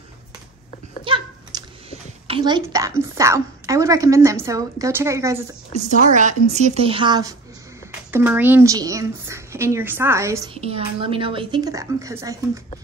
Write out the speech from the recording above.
Yeah, I like them, so I would recommend them. So go check out your guys' Zara and see if they have the marine jeans in your size, and let me know what you think of them, because I think